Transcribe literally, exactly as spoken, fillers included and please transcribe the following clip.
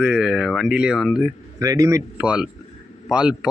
வண்டியிலே வந்து ரெடிமேட் பால் பால்.